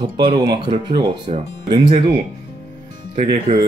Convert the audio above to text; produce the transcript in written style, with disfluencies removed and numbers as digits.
덧바르고 막 그럴 필요가 없어요. 냄새도 되게 그